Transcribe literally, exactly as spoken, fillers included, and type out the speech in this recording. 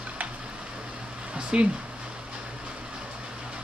Asin.